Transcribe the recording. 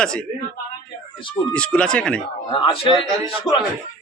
আছে স্কুল আছে এখানে? আছে, স্কুল আছে।